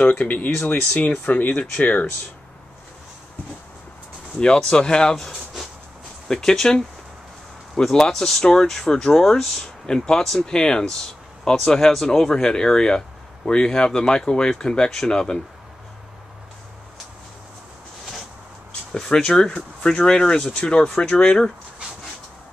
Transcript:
So it can be easily seen from either chairs. You also have the kitchen with lots of storage for drawers and pots and pans. Also has an overhead area where you have the microwave convection oven. The refrigerator is a two-door refrigerator.